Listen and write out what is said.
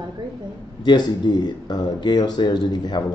Not a great thing. Yes, he did. Gale Sayers didn't even have a